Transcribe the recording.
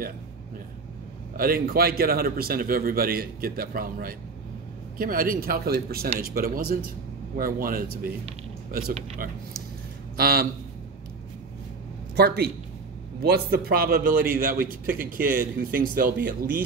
Yeah. I didn't quite get 100% of everybody get that problem right. I didn't calculate the percentage, but it wasn't where I wanted it to be. But it's okay. All right. Part B. What's the probability that we pick a kid who thinks they'll be at least